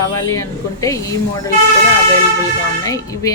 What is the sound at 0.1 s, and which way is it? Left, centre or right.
A woman's voice, centre.